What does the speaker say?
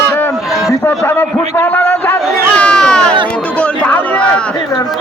বিপজ্জনক ফুটবলার কিন্তু গোল। দাঁড়িয়েছিলেন।